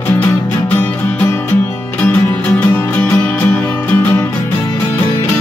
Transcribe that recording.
(no speech)